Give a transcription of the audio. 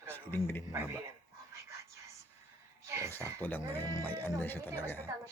Siling green mahaba. Oh my God, yes. So, sakto lang na yung may ano siya talaga.